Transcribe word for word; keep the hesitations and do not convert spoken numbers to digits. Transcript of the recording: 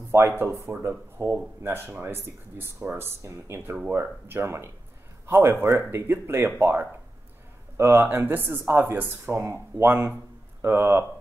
Vital for the whole nationalistic discourse in interwar Germany. However, they did play a part, uh, and this is obvious from one uh,